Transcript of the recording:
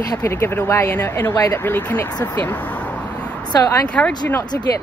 Happy to give it away in a way that really connects with them. So I encourage you not to get